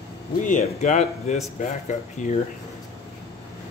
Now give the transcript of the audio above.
We have got this back up here.